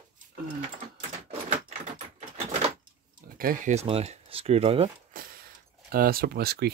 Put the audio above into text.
Okay, here's my screwdriver. Sorry about my squeaky.